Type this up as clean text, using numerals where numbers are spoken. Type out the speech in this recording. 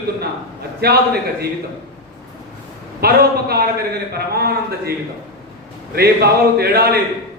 అత్యాధునిక జీవితం, పరోపకారం ఎరగని పరమానంద జీవితం. రేపవలు తేడా లేదు.